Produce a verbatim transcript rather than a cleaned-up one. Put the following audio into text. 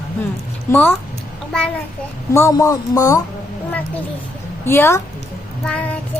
हम्म. म. बाणाचे. म म म. माकडीचे. य. बाणाचे.